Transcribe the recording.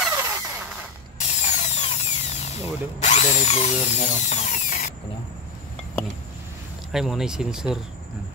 Udah na blower niya. Automatic. Kani. Kani. Ay mo na sensor.